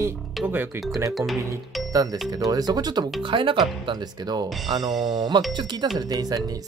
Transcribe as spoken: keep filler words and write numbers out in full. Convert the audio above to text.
僕がよく行くね、コンビニ行ったんですけど、でそこちょっと僕買えなかったんですけど、あのー、まあ、ちょっと聞いたんですよね、店員さんに。